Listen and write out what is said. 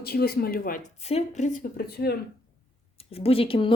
Хотілося малювати. Це, в принципі, працює з будь-яким.